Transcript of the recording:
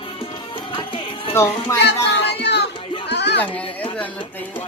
ตรงไม่ได้ ยังไงเรื่องตี